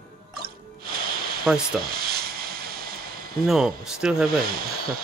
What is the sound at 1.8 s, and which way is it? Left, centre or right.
Hiss, right.